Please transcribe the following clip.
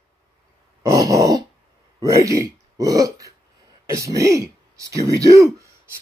Uh-huh. Reggie, look. It's me, Scooby-Doo.